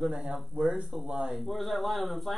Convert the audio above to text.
Going to have, where's the line? Where's that line of inflammatory?